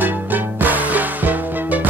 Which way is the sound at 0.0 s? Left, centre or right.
Right.